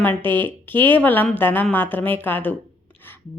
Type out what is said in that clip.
అంటే కేవలం ధనం మాత్రమే కాదు.